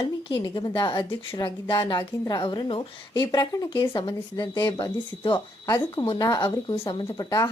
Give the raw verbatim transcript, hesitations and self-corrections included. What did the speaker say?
ವಾಲ್ಮೀಕಿ ನಿಗಮದ ಅಧ್ಯಕ್ಷರಾಗಿದ್ದ ನಾಗೇಂದ್ರ ಅವರನ್ನು ಈ ಪ್ರಕರಣಕ್ಕೆ ಸಂಬಂಧಿಸಿದಂತೆ ಬಂಧಿಸಿತ್ತು. ಅದಕ್ಕೂ ಮುನ್ನ ಅವರಿಗೂ ಸಂಬಂಧಪಟ್ಟ.